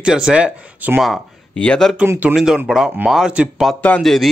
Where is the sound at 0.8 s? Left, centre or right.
Right.